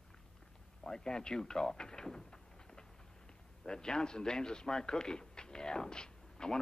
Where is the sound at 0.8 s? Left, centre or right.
Left.